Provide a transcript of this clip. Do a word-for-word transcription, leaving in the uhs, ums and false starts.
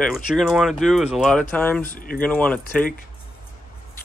Okay, what you're gonna wanna do is a lot of times you're gonna wanna take